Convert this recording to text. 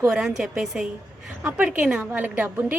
కోరా అని చెప్పేసాయి. అప్పటికైనా వాళ్ళకి డబ్బుంటే.